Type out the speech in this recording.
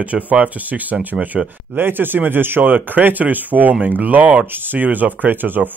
5 to 6 centimeter. Latest images show a crater is forming. Large series of craters are